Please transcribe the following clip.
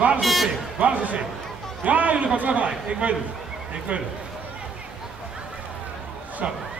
Waar is de sfeer? Waar is de sfeer? Ja, jullie gaan tegelijk. Ik weet het. Ik weet het. Zo.